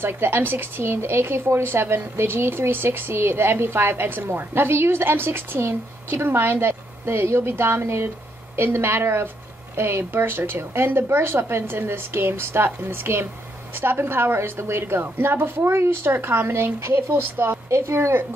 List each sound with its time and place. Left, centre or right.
0.0 s a woman's voice: right
17.6 s a woman's voice: right